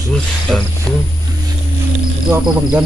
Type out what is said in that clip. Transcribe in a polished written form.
Sus, jantung. Itu apa Bang Jan?